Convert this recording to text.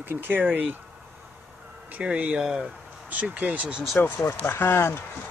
You can carry suitcases and so forth behind.